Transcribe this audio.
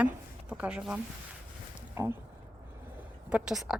Pokażę Wam. O. Podczas